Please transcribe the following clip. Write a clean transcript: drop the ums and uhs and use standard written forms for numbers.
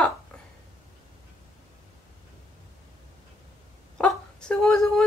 あ、すごいすごい。